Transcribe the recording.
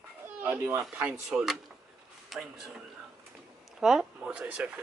Or do you want Pine Sol? Pine Sol. What? Multi-surface.